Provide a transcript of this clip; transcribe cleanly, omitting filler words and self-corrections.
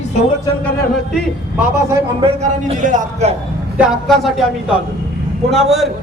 संरक्षण करण्यासाठी बाबासाहेब आंबेडकरांनी दिलेला हक्क आहे. त्या हक्कासाठी आम्ही इथं आलो. कोणावर?